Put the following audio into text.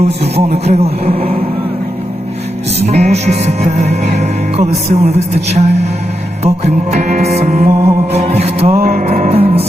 Друзів, вони крила. Змушу себе, коли сил не вистачає, бо крім тебе самого ніхто тебе не.